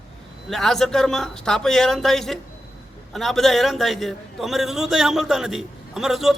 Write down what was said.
એટલે આ સરકારમાં સ્ટાફ હેરાન થાય છે અને આ બધા હેરાન થાય છે, તો અમારી રજૂઆત સાંભળતા નથી. અમારે રજૂઆત.